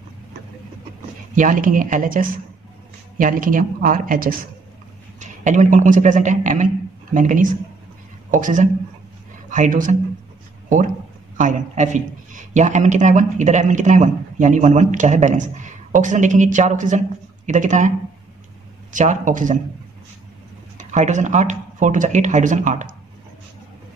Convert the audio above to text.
यहाँ लिखेंगे LHS, यहाँ लिखेंगे हम RHS। Element कौन कौन से प्रेजेंट हैं? Mn, manganese, oxygen, hydrogen और आयरन Fe। यहाँ Mn कितना है 1, इधर Mn कितना है 1, यानी 1 1 क्या है बैलेंस। ऑक्सीजन देखेंगे 4 ऑक्सीजन, इधर कितना है 4 oxygen, hydrogen 8, 4 2 8, hydrogen 8।